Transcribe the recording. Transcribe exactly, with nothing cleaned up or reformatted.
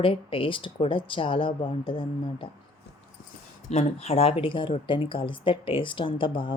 Taste కూడా చాలా బాగుంటుంది అన్నమాట. మనం హడావిడిగా రొట్టెని కాలిస్తే టేస్ట్ అంతా బాగా.